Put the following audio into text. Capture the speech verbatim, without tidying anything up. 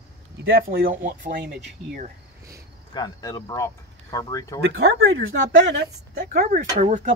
You definitely don't want flamage here. Got an Edelbrock carburetor. The carburetor's not bad. That's that carburetor's probably worth a couple.